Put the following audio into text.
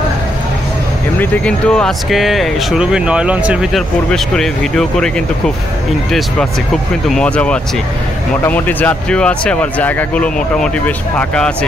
এমনিতে কিন্তু আজকে সুরভি 9 লঞ্চের ভিতর প্রবেশ করে ভিডিও করে কিন্তু খুব ইন্টারেস্ট পাচ্ছি, খুব কিন্তু মজা পাচ্ছি। মোটামুটি যাত্রীও আছে, আবার জায়গাগুলো মোটামুটি বেশ ফাঁকা আছে।